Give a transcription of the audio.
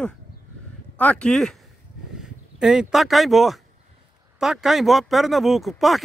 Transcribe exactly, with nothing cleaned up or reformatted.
Aqui em Tacaimbó, Tacaimbó, Pernambuco. Parque.